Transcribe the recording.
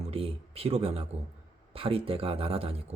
물이 피로 변하고 파리떼가 날아다니고.